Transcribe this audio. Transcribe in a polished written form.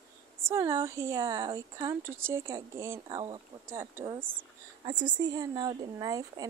So now here we come to check again our potatoes. As you see here now, the knife and